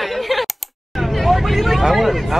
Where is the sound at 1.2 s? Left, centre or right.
Centre.